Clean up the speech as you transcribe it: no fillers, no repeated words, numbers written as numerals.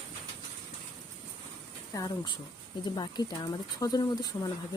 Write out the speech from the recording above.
চার অংশ, এই যে বাকিটা আমাদের ছজনের মধ্যে সমানভাবে।